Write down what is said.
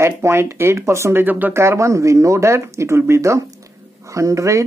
At 0.8% of the carbon, we know that it will be the 100.